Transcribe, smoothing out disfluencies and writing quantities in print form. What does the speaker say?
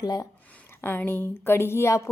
आणि कढीही.